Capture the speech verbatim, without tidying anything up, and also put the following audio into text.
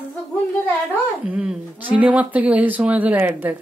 হুম, সিনেমার থেকে বেশি সময় ধরে অ্যাড দেখা।